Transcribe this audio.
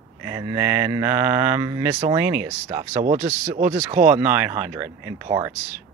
And then miscellaneous stuff. So we'll just call it 900 in parts.